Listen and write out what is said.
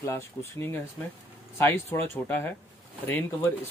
Glass cushioning है इसमें, size थोड़ा छोटा है, रेन कवर।